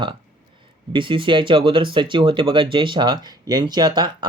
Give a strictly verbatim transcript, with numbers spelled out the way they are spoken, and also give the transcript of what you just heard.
B C C आयचे अगोदर सचिव होते बघा जय शहा, यांची आता.